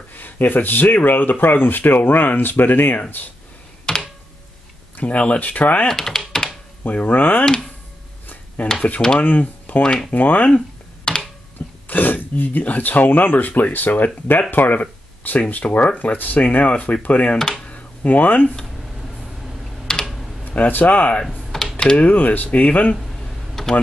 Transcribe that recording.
If it's 0, the program still runs, but it ends. Now let's try it. We run, and if it's 1.1, it's whole numbers, please. So that part of it seems to work. Let's see now if we put in 1, that's odd. 2 is even.